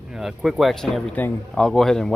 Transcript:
Quick waxing everything. I'll go ahead and